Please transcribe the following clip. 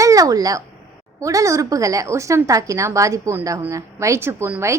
உடலில் உள்ள உடல் உறுப்புகளை உஷ்ணம் தாக்கினா பாதிப்பு உண்டாகுங்க. வயிற்றுப்புண்,